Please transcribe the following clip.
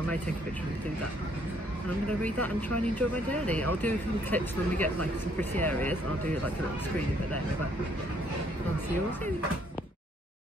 I may take a picture and include that. And I'm going to read that and try and enjoy my journey. I'll do some clips when we get like some pretty areas. I'll do like a little screen bit there, but I'll see you all soon.